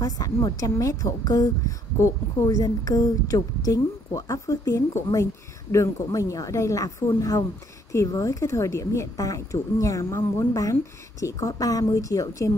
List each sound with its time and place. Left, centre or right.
0.0 s a woman's voice: left
2.0 s a woman's voice: left
2.6 s a woman's voice: left
10.0 s a woman's voice: left
10.6 s a woman's voice: left